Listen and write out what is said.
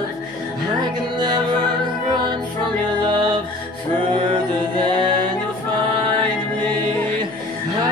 I can never run from your love further than you'll find me.